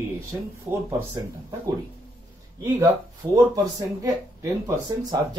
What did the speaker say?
4% ಅಂತ ಕೊಡಿ. ಈಗ 4%ಗೆ 10% ಸಾಧ್ಯ.